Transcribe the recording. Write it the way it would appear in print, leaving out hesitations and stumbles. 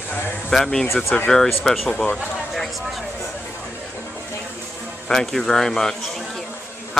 That means it's a very special book. Very special. Thank you very much. Thank you.